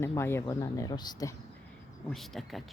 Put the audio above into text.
Немає, вона не росте. Ось така.